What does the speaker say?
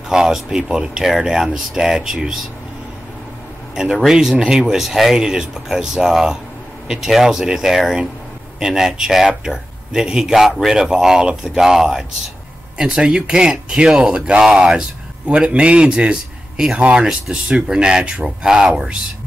Caused people to tear down the statues. And the reason he was hated is because it tells it there in that chapter that he got rid of all of the gods. And so you can't kill the gods. What it means is he harnessed the supernatural powers.